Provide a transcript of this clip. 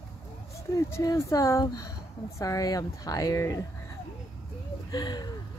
Stitches up. I'm sorry, I'm tired.